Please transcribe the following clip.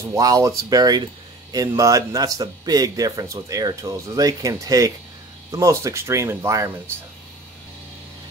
While it's buried in mud, and that's the big difference with air tools, is they can take the most extreme environments.